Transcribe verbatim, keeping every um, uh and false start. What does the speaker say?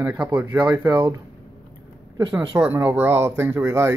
And a couple of jelly-filled. Just an assortment overall of things that we like.